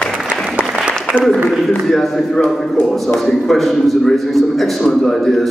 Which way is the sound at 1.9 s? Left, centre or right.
Centre.